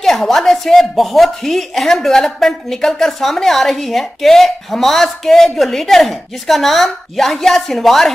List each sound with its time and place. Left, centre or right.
0.0 s speech: centre